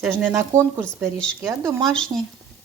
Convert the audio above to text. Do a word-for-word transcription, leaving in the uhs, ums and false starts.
Це ж не на конкурс пиріжки, а домашні.